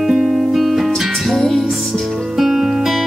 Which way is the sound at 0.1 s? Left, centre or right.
Centre.